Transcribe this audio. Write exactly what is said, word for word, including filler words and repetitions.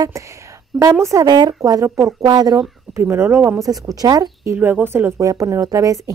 Vamos a ver cuadro por cuadro. Primero lo vamos a escuchar y luego se los voy a poner otra vez.